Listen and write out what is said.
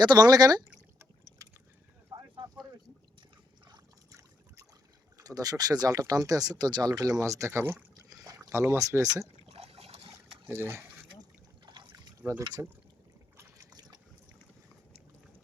এত বাংলা কেন? তো দর্শক, সে জালটা টানতে আছে, তো জাল উঠলে মাছ দেখাবো। ভালো মাছ পেয়েছে, এই যে আপনারা দেখছেন।